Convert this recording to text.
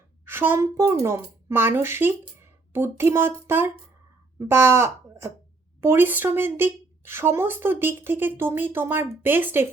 সম্পূর্ণ মানসিক বুদ্ধিমত্তার বা পরিশ্রমের দিক, সমস্ত দিক থেকে তুমি তোমার বেস্ট।